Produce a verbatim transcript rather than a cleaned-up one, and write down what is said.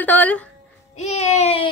তোল।